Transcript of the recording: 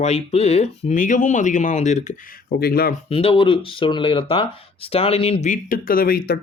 வாய்ப்பு மிகவும் அதிகமாக வந்து இருக்குது. ஓகேங்களா? இந்த ஒரு சூழ்நிலையில தான் ஸ்டாலினின் வீட்டுக்கதவை.